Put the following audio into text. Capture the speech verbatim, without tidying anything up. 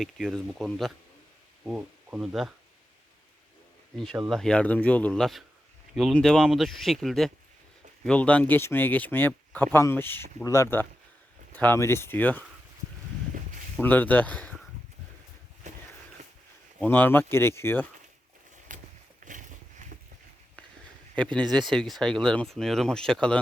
Bekliyoruz bu konuda. Bu konuda inşallah yardımcı olurlar. Yolun devamı da şu şekilde. Yoldan geçmeye geçmeye kapanmış. Buralar da tamir istiyor. Buraları da onarmak gerekiyor. Hepinize sevgi saygılarımı sunuyorum. Hoşça kalın.